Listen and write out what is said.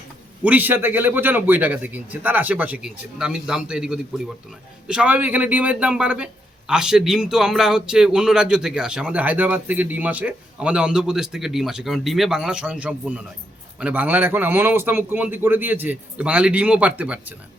উড়িষ্যাতে গেলে 95 টাকাতে কিনছে, তার আশেপাশে কিনছে, দাম তো এদিক ওদিক পরিবর্তন হয়। তো স্বাভাবিক এখানে ডিমের দাম বাড়বে। আসে ডিম তো আমরা হচ্ছে অন্য রাজ্য থেকে আসে, আমাদের হায়দ্রাবাদ থেকে ডিম আসে, আমাদের অন্ধ্রপ্রদেশ থেকে ডিম আসে, কারণ ডিমে বাংলা স্বয়ংসম্পূর্ণ নয়। মানে বাংলার এখন এমন অবস্থা মুখ্যমন্ত্রী করে দিয়েছে যে বাঙালি ডিমও পারতে পারছে না।